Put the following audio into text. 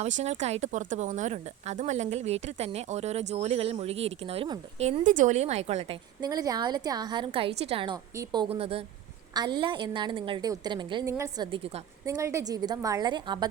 ആവശ്യങ്ങൾക്കായിട്ട് പുറത്തു പോകുന്നവരുണ്ട്. അതുമല്ലെങ്കിൽ വീട്ടിൽ തന്നെ ഓരോരോ ജോലികളിൽ മുഴുകിയിരിക്കുന്നവരുമുണ്ട്. എന്ത് ജോലിയും ആയിക്കൊള്ളട്ടെ, നിങ്ങൾ രാവിലത്തെ ആഹാരം കഴിച്ചിട്ടാണോ ഈ പോകുന്നത്? അല്ല എന്നാണ് നിങ്ങളുടെ ഉത്തരമെങ്കിൽ നിങ്ങൾ ശ്രദ്ധിക്കുക, നിങ്ങളുടെ ജീവിതം വളരെ.